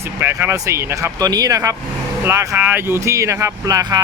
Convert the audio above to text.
18 ข้างละ4นะครับ ตัวนี้นะครับ ราคาอยู่ที่นะครับราคา